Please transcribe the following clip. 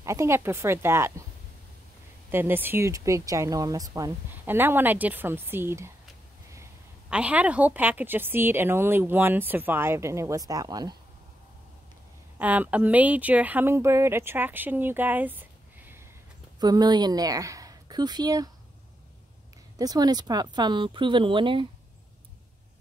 I think I prefer that than this huge, big, ginormous one. And that one I did from seed. I had a whole package of seed and only one survived, and it was that one. A major hummingbird attraction, you guys. Vermillionaire Cuphea. This one is from Proven Winner.